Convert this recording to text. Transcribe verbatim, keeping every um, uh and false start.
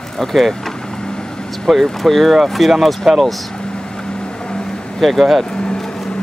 Okay, let's put your put your uh, feet on those pedals. Okay, go ahead.